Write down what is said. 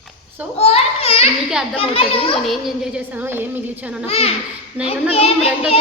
So ఇప్పుడు మీకే అర్థమవుతుంది నేను ఏం ఎంజాయ్ చేశానో, ఏం మిగిలిచానో. నా ఫుడ్, నేనున్న రూమ్ రెంట్.